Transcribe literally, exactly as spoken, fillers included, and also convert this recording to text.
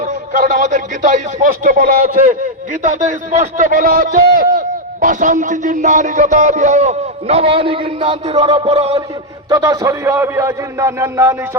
কারণ আমাদের গীতায় স্পষ্ট বলা আছে, গীতাতে স্পষ্ট বলা আছে, বাসাংসি জীর্ণানি যথা বিহায় নবানি গৃহ্ণন্তি নরপরাণি তথা শরীরা বিহা জীর্ণান্যানি।